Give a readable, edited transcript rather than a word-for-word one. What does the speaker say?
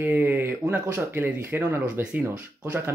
Una cosa que le dijeron a los vecinos, cosa que a